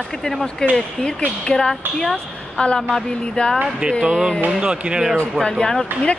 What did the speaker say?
Es que tenemos que decir que gracias a la amabilidad de todo el mundo aquí en el aeropuerto. Italianos. Mira.